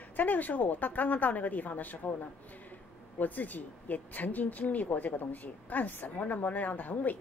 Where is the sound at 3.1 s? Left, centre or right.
Left.